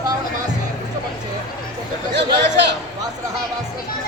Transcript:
శ్రావణమాసే కృష్ణపక్షే వాసరః.